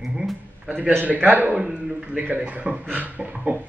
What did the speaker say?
Ma ti piace leccare o lecca lecca?